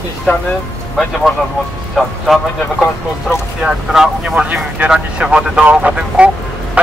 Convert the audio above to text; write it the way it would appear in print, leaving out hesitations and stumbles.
Ściany będzie można wzmocnić ściany. Trzeba będzie wykonać konstrukcję, która uniemożliwi wdzieranie się wody do budynku.